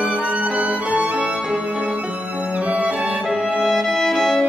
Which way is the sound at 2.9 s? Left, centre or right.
Centre.